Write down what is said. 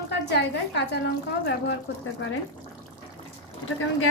লঙ্কার জায়গায় কাঁচা লঙ্কাও ব্যবহার করতে পারেন। এটাকে আমি